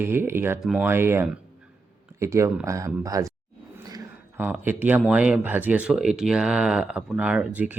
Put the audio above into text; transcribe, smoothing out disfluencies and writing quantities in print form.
ইয়াত মই এতিয়া মই ভাজি আছোঁ। এতিয়া আপোনাৰ যিখিনি।